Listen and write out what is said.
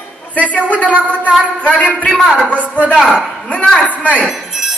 Să se audă la hotar că avem primar, gospodar. Mânați, măi!